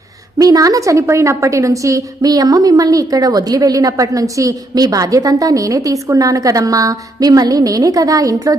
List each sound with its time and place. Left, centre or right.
0.3 s a woman's voice: right